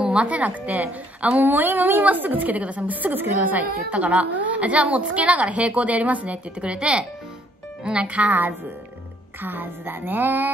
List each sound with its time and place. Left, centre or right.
0.0 s a woman's voice: right
1.4 s a woman's voice: right
9.4 s music: right